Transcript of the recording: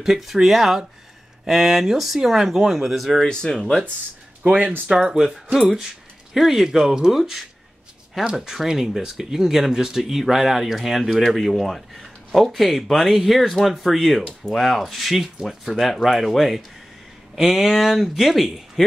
Pick three out, and you'll see where I'm going with this very soon. Let's go ahead and start with Hooch. Here you go, Hooch. Have a training biscuit. You can get them just to eat right out of your hand, do whatever you want. Okay, Bunny, here's one for you. Wow, she went for that right away. And Gibby, here.